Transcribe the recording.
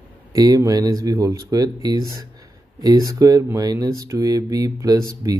A minus b whole square is a square minus 2ab plus b.